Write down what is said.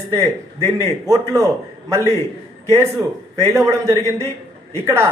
దీన్ని కోర్టులో మళ్ళీ కేసు ఫెయిల్ అవ్వడం జరిగింది. ఇక్కడ.